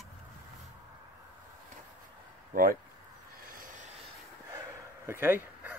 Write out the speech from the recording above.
Right. Okay.